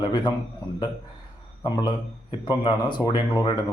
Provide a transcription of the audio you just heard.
പലവിധം ഉണ്ട്. നമ്മൾ ഇപ്പം കാണുന്ന സോഡിയം ക്ലോറൈഡ് എന്ന്.